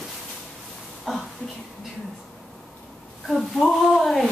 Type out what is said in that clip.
Oh, I can't even do this. Good boy.